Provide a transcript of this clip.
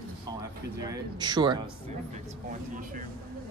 On FPGA. Sure. Because the fixed point issue.